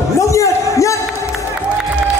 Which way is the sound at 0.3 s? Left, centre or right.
Left.